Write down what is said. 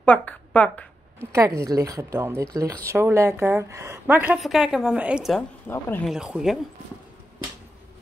Pak, pak. Kijk, dit ligt er dan. Dit ligt zo lekker. Maar ik ga even kijken waar we eten. Ook een hele goeie.